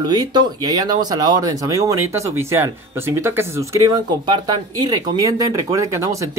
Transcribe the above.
Saludito y ahí andamos a la orden, su amigo Moneditas Oficial. Los invito a que se suscriban, compartan y recomienden. Recuerden que andamos en